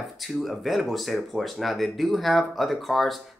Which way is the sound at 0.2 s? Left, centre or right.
Centre.